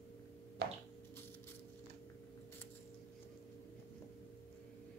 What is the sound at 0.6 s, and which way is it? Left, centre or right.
Squish, right.